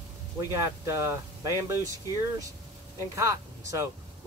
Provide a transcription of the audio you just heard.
We got bamboo skewers and cotton. So